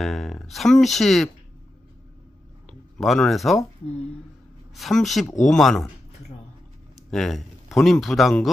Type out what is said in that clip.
30만 원에서 35만 원. 들어. 예, 본인 부담금.